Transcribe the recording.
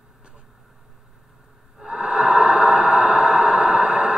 (no speech)